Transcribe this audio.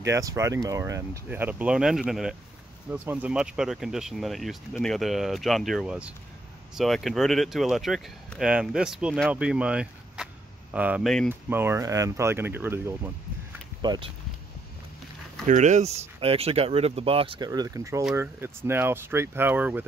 Gas riding mower, and it had a blown engine in it. This one's in much better condition than the other John Deere was. So I converted it to electric, and this will now be my main mower, and probably going to get rid of the old one. But here it is. I actually got rid of the box, got rid of the controller. It's now straight power with